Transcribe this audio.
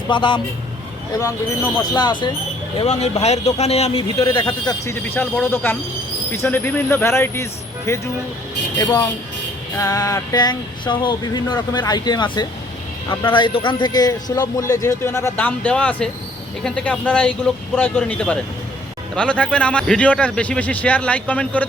বাদাম এবং বিভিন্ন মশলা আছে। এবং এই ভাইয়ের দোকানে আমি ভিতরে দেখাতে চাচ্ছি যে বিশাল বড় দোকান, পিছনে বিভিন্ন ভ্যারাইটিস খেজুর এবং ট্যাঙ্ক সহ বিভিন্ন রকমের আইটেম আছে। আপনারা এই দোকান থেকে সুলভ মূল্যে, যেহেতু এনারা দাম দেওয়া আছে, এখান থেকে আপনারা এইগুলো ক্রয় করে নিতে পারেন। ভালো থাকবেন। আমার ভিডিওটা বেশি বেশি share, like, comment করে।